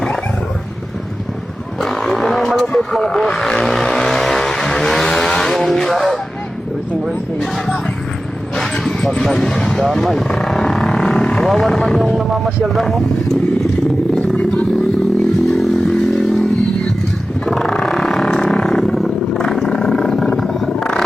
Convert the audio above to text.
Ito na yung malupit, mga boss. Yung laro, racing racing. Patay, damay. Kawawa naman yung namamasyal lang, oh.